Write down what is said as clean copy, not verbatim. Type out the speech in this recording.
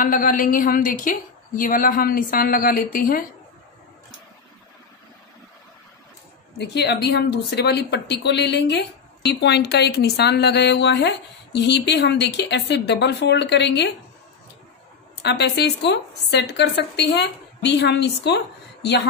लगा लेंगे हम। देखिए ये वाला हम निशान लगा लेते हैं। देखिए अभी हम दूसरे वाली पट्टी को ले लेंगे। 3 पॉइंट का एक निशान लगाया हुआ है, यहीं पे हम देखिए ऐसे डबल फोल्ड करेंगे। आप ऐसे इसको सेट कर सकते हैं। अभी हम इसको यहाँ।